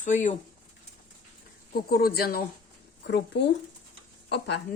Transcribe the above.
Свою кукурудзяну крупу. Опа.